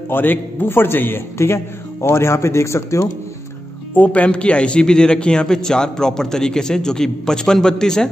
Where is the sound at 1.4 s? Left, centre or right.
Left.